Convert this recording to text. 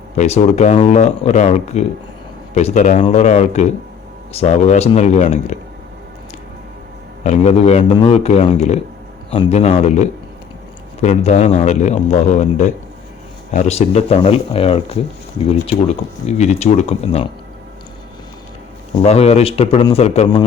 പൈസ കൊടുക്കാനുള്ള ഒരാൾക്ക്, പൈസ തരാനുള്ള ഒരാൾക്ക് സാവകാശം നൽകുകയാണെങ്കിൽ, അല്ലെങ്കിൽ അത് വേണ്ടെന്ന് വെക്കുകയാണെങ്കിൽ അന്ത്യനാളിൽ, പുനരുദ്ധാന നാളിൽ അള്ളാഹു അവന്റെ അർശിന്റെ തണൽ അയാൾക്ക് വിരിച്ചു കൊടുക്കും എന്നാണ്. അള്ളാഹു ഏറെ ഇഷ്ടപ്പെടുന്ന സൽക്കർമ്മങ്ങൾ.